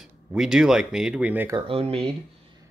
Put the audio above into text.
We do like mead. We make our own mead.